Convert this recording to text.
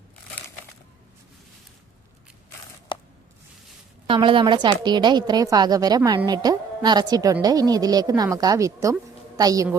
നമ്മൾ നമ്മുടെ ചട്ടിയുടെ ഇത്രയും ഭാഗം വരെ മണ്ണിട്ട് നിറച്ചിട്ടുണ്ട്. ഇനി ഇതിലേക്ക് നമുക്ക് ആ വിത്തും തയ്യും.